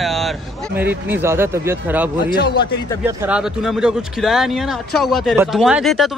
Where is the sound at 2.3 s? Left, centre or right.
Left.